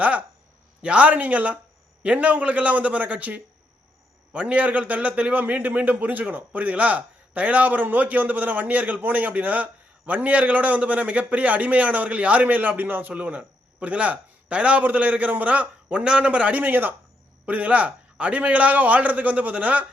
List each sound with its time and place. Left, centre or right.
0.8 s a man's voice: right